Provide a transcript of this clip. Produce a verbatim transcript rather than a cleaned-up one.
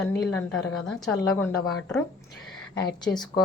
నీళ్ళు అంటారు కదా, చల్లగుండ వాటర్ యాడ్ చేసుకో.